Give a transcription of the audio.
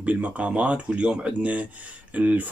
بالمقامات، واليوم عندنا.